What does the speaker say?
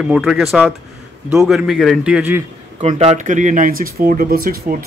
Motor के साथ 2 गर्मी गारंटी है जी। कॉन्टैक्ट करिए 9646643।